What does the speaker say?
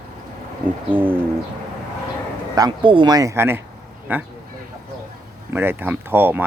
โอ้โห ตังปู้ไหมคะเนี่ยฮะ ไม่ได้ทำท่อมา